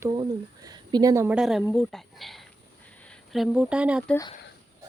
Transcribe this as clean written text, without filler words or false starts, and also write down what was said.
തോന്നുന്നു. പിന്നെ നമ്മുടെ റംബൂട്ടാനകത്ത്.